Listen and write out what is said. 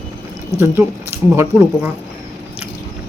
কিন্তু ভরপুর উপকার।